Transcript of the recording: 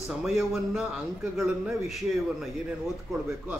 ಸಮಯವನ್ನು, ಅಂಕಗಳನ್ನು, ವಿಷಯವನ್ನು ಏನೇನು ಓದ್ಕೊಳ್ಬೇಕು.